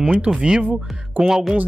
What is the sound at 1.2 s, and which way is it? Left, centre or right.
Speech, centre.